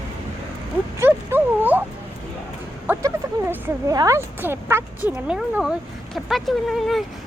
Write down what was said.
우쭈 또 어떻게 생겼어요? 개빡치는 매운 개빡치는.